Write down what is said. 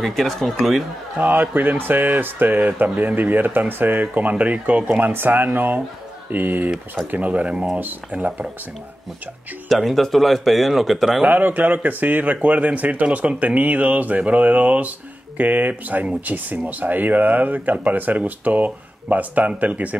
¿Qué quieres concluir? Ah, cuídense, también diviértanse, coman rico, coman sano. Y pues aquí nos veremos en la próxima, muchachos. ¿Te avientas tú la despedida en lo que traigo? Claro, claro que sí. Recuerden seguir todos los contenidos de Brode 2, que pues hay muchísimos ahí, ¿verdad? Que al parecer gustó bastante el que hicimos.